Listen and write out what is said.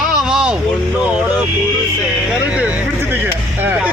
Wow. உன்னோட புருஷன். Correct, பிடிச்சிட்டீங்க.